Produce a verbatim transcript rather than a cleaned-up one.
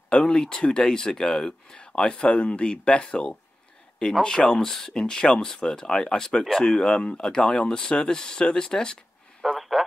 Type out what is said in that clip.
Only two days ago, I phoned the Bethel in Oh, Chelms in Chelmsford. I, I spoke Yeah. to um, a guy on the service service desk. Service desk.